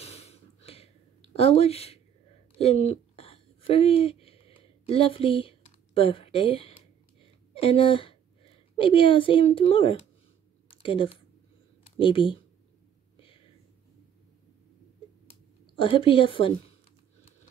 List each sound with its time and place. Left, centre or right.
0.0 s a sound: left
4.8 s a woman's voice: left
15.7 s a woman's voice: left